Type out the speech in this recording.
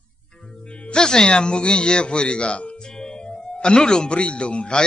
သက်ဆိုင်ရာမှုခင်းရဲအဖွဲ့တွေက အနုလုံပရိလုံလာ